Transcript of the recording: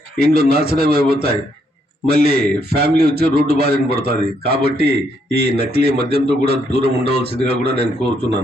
ఇండ్లు నాశనం అయిపోతాయి. మళ్ళీ ఫ్యామిలీ వచ్చి రోడ్డు బారిన పడుతుంది. కాబట్టి ఈ నకిలీ మద్యంతో కూడా దూరం ఉండవలసిందిగా కూడా నేను కోరుతున్నాను.